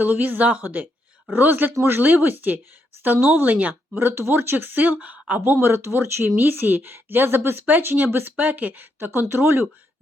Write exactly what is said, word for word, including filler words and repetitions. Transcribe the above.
Силові заходи, розгляд можливості встановлення миротворчих сил або миротворчої місії для забезпечення безпеки та контролю.